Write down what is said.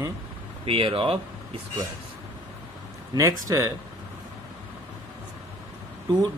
हैं pair of squares. Next है to.